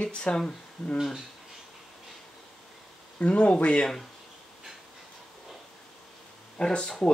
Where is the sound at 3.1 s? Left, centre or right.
Left.